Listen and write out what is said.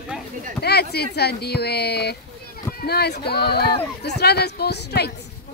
That's it, Thandiwe. Nice girl. Just throw those balls straight.